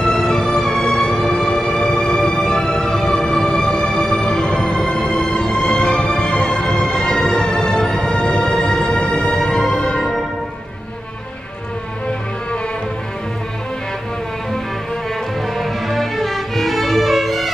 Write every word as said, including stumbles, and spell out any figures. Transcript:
(no speech)